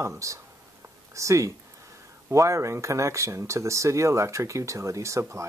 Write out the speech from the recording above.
C. Wiring connection to the city electric utility supply.